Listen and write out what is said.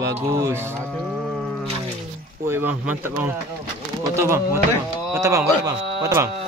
Bagus. Woi bang, mantap bang. Foto bang, foto bang. Foto bang, foto bang, foto bang.